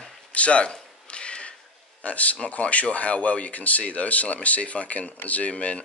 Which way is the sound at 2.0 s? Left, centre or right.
Left.